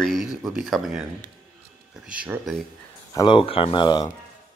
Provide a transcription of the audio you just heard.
Reed will be coming in very shortly. Hello, Carmela.